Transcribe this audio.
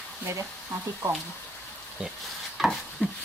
เดี๋ยวเดี๋ยวหาที่กล่อง เนี่ย